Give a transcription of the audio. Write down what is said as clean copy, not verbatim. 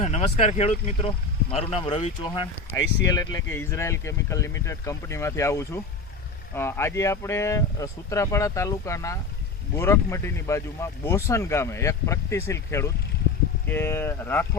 નમસ્કાર ખેડૂત મિત્રો, મારું નામ રવિ ચૌહાણ, આઈસીએલ એટલે કે Israel chemical limited કંપનીમાંથી આવું છું. આજે આપણે સુત્રાપાડા તાલુકાના ગોરખમઢીની બાજુમાં બોસન ગામે એક પ્રગતિશીલ ખેડૂત કે રાઠોડ.